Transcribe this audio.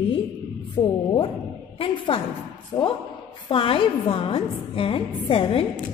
3, 4 and 5. So 5 ones and 7